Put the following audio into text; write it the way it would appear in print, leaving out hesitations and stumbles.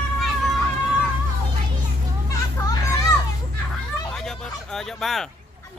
យកបាល់។